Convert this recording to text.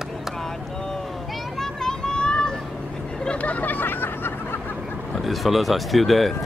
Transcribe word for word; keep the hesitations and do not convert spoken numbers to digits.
But these fellas are still there.